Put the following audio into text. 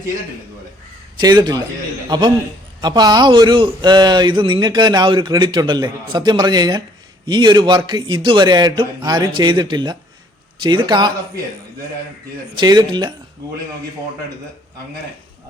ചെയ്തിട്ടില്ല ഇതുപോലെ. ചെയ്തിട്ടില്ല. അപ്പം ആ ഒരു ഇത് നിങ്ങൾക്ക് തന്നെ ആ ഒരു ക്രെഡിറ്റ് ഉണ്ടല്ലേ? സത്യം പറഞ്ഞു കഴിഞ്ഞാൽ ഈ ഒരു വർക്ക് ഇതുവരെയായിട്ടും ആരും ചെയ്തിട്ടില്ല, തപ്പിയായിരുന്നു, ഇതുവരെ ആരും ചെയ്തിട്ടില്ല. ചെയ്തിട്ടില്ല. ഗൂഗിളിൽ നോക്കി ഫോട്ടോ എടുത്ത് അങ്ങനെ.